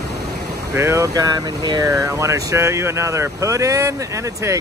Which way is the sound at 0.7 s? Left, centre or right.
Centre.